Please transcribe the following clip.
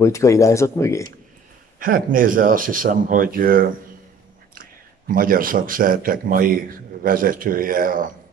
Politikai irányzat mögé? Hát nézze, azt hiszem, hogy a Magyar Szakszervezetek mai vezetője, a